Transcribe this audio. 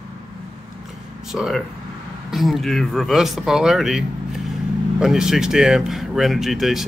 So you've reversed the polarity on your 60 amp Renogy DC